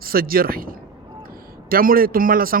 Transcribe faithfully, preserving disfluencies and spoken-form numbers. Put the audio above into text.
सज्ज राहील. त्यामुळे तुम्हाला सांग.